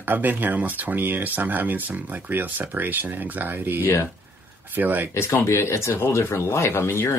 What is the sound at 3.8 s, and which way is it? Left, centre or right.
Speech, left.